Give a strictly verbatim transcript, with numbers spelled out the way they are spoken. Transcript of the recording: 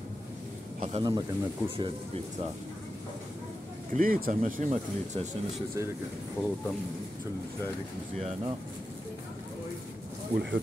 حق أنا ما كناكلش هاد البيتزا، كليتها ماشي ما كليتهاش، أنا شريت لك فروطه مثلجه هذيك مزيانه والحوت.